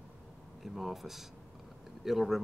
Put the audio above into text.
In my office. It'll